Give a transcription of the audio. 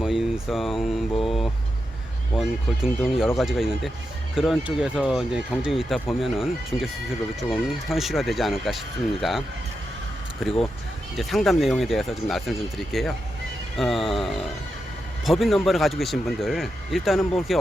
뭐 인성, 뭐 원콜 등등 여러 가지가 있는데 그런 쪽에서 이제 경쟁이 있다 보면은 중개 수수료도 조금 현실화되지 않을까 싶습니다. 그리고 이제 상담 내용에 대해서 좀 말씀 좀 드릴게요. 법인 넘버를 가지고 계신 분들 일단은 뭐 이렇게.